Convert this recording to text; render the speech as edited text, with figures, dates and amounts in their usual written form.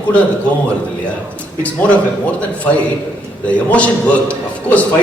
கூட அந்த கோபம் வருது இல்லையா? It's more than fight, the emotion work. Of course fight.